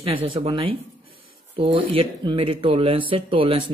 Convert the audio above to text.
ऐसे ऐसे बनाई, तो ये मेरी टॉलरेंस है, टॉलरेंस।